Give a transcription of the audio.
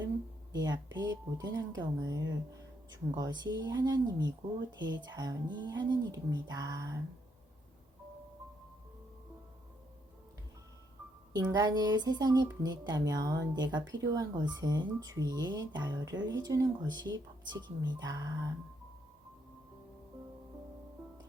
내 앞에 모든 환경을 준 것이 하나님이고 대자연이 하는 일입니다. 인간을 세상에 보냈다면 내가 필요한 것은 주위에 나열을 해주는 것이 법칙입니다.